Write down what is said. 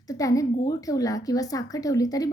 तर त्याने गूळ ठेवला किंवा साखर ठेवली तरी.